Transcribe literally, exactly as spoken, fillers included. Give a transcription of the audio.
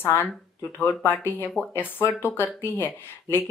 जो third party है वो एफर्ट तो करती है, लेकिन।